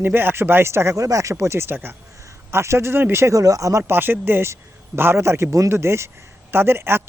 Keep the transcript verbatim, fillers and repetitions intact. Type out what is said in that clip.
নেবে একশো বাইশ টাকা করে বা একশো পঁচিশ টাকা। আশ্চর্যজনক বিষয় হলো, আমার পাশের দেশ ভারত আর কি, বন্ধু দেশ, তাদের এত।